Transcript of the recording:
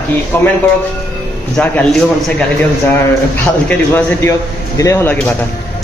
কি কমেণ্ট কৰক, যাৰ গালি দিব মন আছে গালি দিয়ক, যাৰ ভালকৈ দিব আছে দিয়ক, দিলেই হ'ল আৰু কিবা এটা।